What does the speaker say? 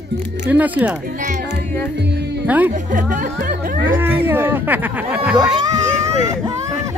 Ignacia. ¿Ah? Ay, ya.